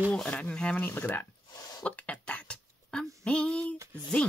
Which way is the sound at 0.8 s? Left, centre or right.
Left.